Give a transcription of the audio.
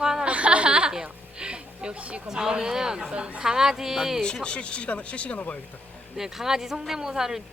하나를 보여드릴게요. 역시 저는 강아지 실시간으로 봐야겠다. 네, 강아지 성대모사를.